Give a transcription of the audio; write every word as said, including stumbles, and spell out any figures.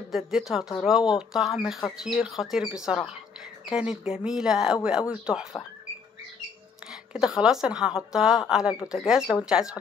اديتها طراوه وطعم خطير خطير بصراحة، كانت جميلة قوي قوي وتحفه. كده خلاص أنا هحطها على البوتاجاز. لو انت عايز.